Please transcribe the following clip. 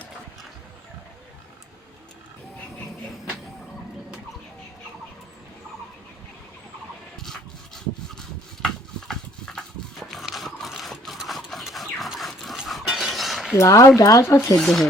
লাউ ডাল সব সেদ্ধ হয়ে।